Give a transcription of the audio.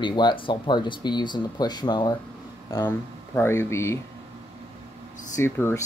Pretty wet, so I'll probably just be using the push mower. Probably the super